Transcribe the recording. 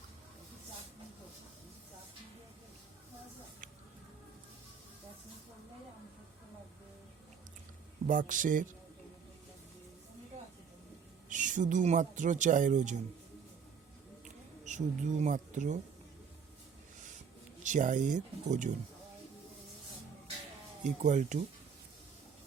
বাক্সের শুধুমাত্র চায়ের ওজন, শুধুমাত্র চায়ের ওজন ইকুয়াল টু।